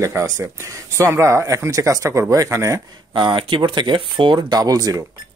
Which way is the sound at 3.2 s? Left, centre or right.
Right.